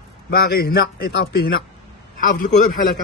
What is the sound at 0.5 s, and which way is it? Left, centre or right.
A man's voice, left.